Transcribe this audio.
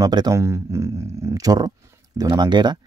Aprieta un chorro de una manguera.